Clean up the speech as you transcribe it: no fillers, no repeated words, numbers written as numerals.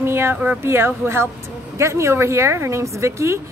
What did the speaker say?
Mia Oropillo, who helped get me over here. Her name's Vicky.